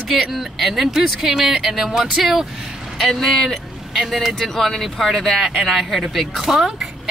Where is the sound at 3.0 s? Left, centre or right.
Centre.